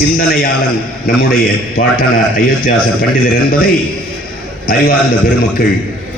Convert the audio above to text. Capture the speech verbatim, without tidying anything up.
சிந்தனையாளன் நம்முடைய பாட்டனார் அயோத்திதாச பண்டிதர் என்பதை அறிவார்ந்த பெருமக்கள்.